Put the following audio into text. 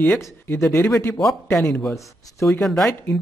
Dx is the derivative of tan inverse. So we can write.